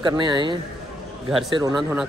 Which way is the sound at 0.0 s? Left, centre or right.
Centre.